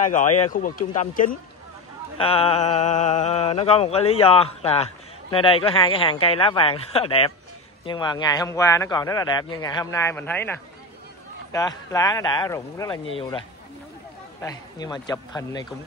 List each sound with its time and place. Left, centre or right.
0.0 s a sound: left
5.3 s a man's voice: centre
14.4 s a man's voice: centre